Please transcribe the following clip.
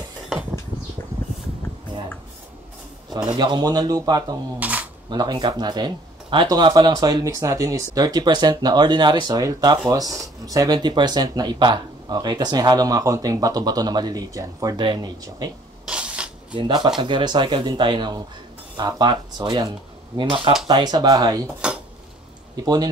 Ayan. So, lagyan ko muna ng lupa itong malaking cup natin. Ito nga palang soil mix natin is 30% na ordinary soil, tapos 70% na ipa. Okay, tapos may halong mga konting bato-bato na maliliit yan for drainage, okay? Then dapat nagre-recycle din tayo ng pot. So, ayan. May mga cup tayo sa bahay, ipunin.